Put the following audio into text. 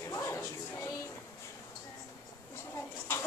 You should write this down.